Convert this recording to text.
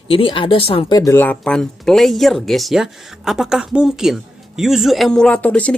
Ini ada sampai 8 player guys ya. Apakah mungkin Yuzu emulator di sini